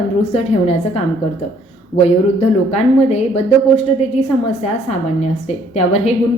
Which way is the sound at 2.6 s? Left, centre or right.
Left.